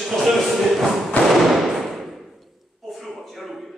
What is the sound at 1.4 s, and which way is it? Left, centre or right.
Fireworks, centre.